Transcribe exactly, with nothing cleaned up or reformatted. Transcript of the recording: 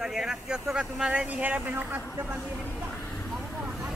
Sería gracioso que a tu madre dijera mejor casito para mí.